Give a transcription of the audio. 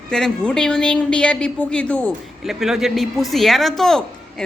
તેને "Good evening, dear Dipu" કીધું. એટલે પેલો જે ડીપુ શિયાળ હતો.